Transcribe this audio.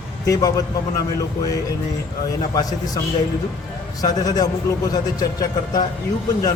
તે બાબતમાં પણ અમે લોકોએ એને એના પાસેથી સમજાવી લીધું. સાથે સાથે અમુક લોકો સાથે ચર્ચા કરતાં એવું પણ જાણવા.